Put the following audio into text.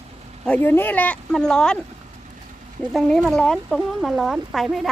เอออยู่นี่แหละมันร้อน อยู่ตรงนี้มันร้อน ตรงนู้นมันร้อนไปไม่ได้